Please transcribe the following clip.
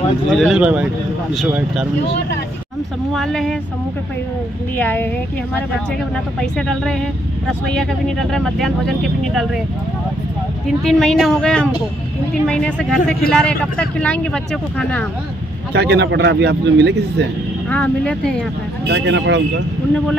हम समूह वाले हैं, समूह के लिए आए हैं कि हमारे बच्चे के ना तो पैसे डल रहे हैं, रसोईया का भी नहीं डल रहे, मध्यान्ह भोजन के भी नहीं डल रहे। 3-3 महीने हो गए हमको, 3-3 महीने से घर से खिला रहे हैं, कब तक खिलाएंगे बच्चे को खाना हम? क्या कहना पड़ रहा है अभी? आपने मिले किसी से? हाँ, मिले थे यहाँ पर। क्या कहना पड़ा उनका? उनने बोला।